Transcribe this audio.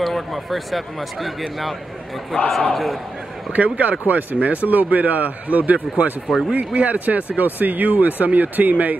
Work my first step and my speed getting out and quickness and agility. Okay, we got a question, man. It's a little different question for you. We had a chance to go see you and some of your teammates.